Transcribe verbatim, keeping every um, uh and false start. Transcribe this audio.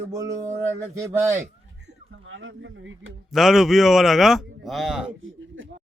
બોલવું નથી ભાઈ. દારૂ પીવા વાળા કા? હા.